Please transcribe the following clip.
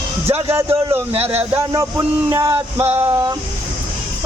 ಜಗದೊಳು ಮೆರೆದನು ಪುಣ್ಯಾತ್ಮ.